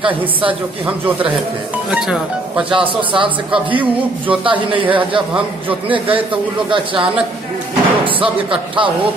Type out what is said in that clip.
का हिस्सा जो कि हम जोत रहे थे। अच्छा। पचासों साल से कभी वो जोता ही नहीं है। जब हम जोतने गए तो वो लोग अचानक वो लोग सब इकट्ठा हो।